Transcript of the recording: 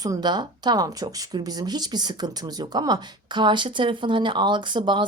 Tamam, çok şükür bizim hiçbir sıkıntımız yok ama karşı tarafın hani algısı bazen.